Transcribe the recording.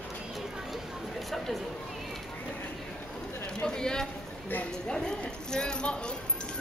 It's up, does it? Probably, yeah. Yeah, might.